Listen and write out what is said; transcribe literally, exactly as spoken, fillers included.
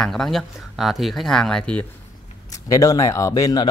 Các bác nhé. À, thì khách hàng này thì cái đơn này ở bên.